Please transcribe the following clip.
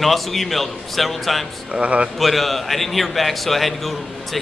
And also emailed him several times, but I didn't hear back, so I had to go to